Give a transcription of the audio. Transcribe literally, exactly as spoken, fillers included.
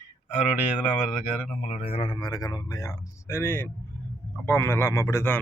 அவருடைய இதில் அவர் இருக்கார், நம்மளுடைய இதில் நம்ம இருக்கணும் இல்லையா? சரி, அப்பா அம்மா எல்லாம் அப்படி தான்.